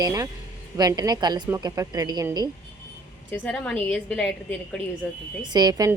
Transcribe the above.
అయినా వెంటనే colour smoke effect ready అండి. చూసారా, మన యూఎస్బి లైటర్ దీనికి కూడా యూజ్ అవుతుంది. Safe and.